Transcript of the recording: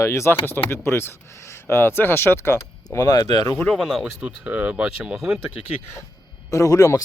І захистом від бризг. Це гашетка, вона йде регульована. Ось тут бачимо гвинтик, який регулює.